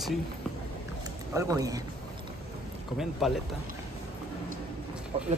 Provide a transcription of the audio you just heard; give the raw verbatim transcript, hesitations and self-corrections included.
Sí. Algo bien. Comiendo paleta.